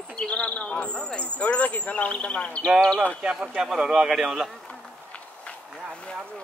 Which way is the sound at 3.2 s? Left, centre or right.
Centre.